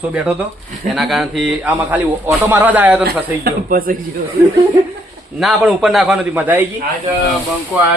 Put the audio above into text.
બેઠો હતો, એના કારણથી આમાં ખાલી ઓટો મારવા જ આવ્યો હતો ને ફસાઈ ગયો. ફસાઈ ગયો. ના, પણ ઉપર નાખવાનું હતી, મજા આવી ગઈ. આજ બંકો.